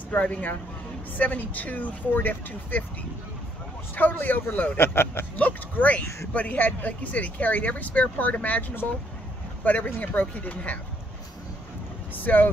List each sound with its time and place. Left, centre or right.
0.1 s a man's voice: left
5.3 s speech: left
12.2 s a man's voice: left